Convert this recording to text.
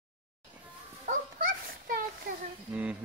O, patrz, tata.